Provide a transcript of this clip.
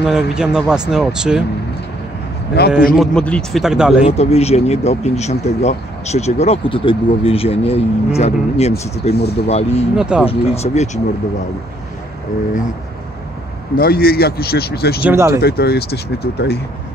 No, ja widziałem na własne oczy. No, a później modlitwy i tak dalej. Było to więzienie do 53 roku, tutaj było więzienie i Niemcy tutaj mordowali i No tak, tak. później Sowieci mordowali. No i jak już jesteśmy tutaj, to jesteśmy tutaj.